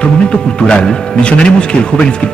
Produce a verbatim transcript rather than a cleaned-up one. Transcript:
Momento cultural, mencionaremos que el joven escritor